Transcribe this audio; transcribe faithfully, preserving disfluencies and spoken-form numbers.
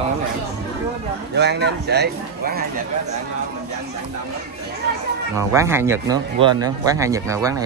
Vô ăn đi anh chị, quán hai Nhật á, ngon, mình ăn ăn đông lắm. Ờ, quán hai Nhật nữa, quên nữa, quán hai Nhật là quán này.